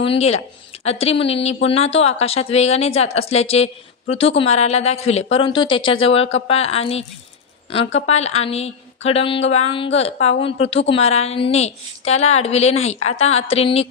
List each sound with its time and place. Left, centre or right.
0.0 s a woman's voice: left